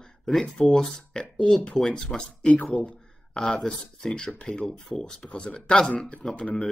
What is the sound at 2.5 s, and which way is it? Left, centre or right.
Speech, left.